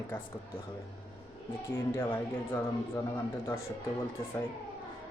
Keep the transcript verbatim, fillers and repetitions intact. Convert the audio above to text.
কাজ করতে হবে। যে কি ইন্ডিয়া ভাইদের জনগণদের দর্শককে বলতে চাই।